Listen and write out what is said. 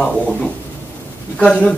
5, 6 이까지는.